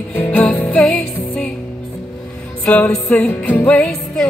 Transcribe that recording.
Her face seems slowly sinking, wasted.